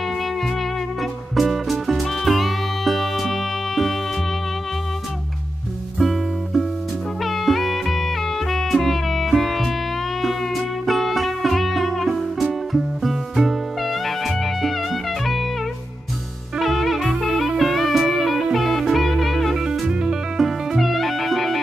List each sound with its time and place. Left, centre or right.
1.3 s music: centre
5.9 s music: centre
16.5 s music: centre
19.6 s music: centre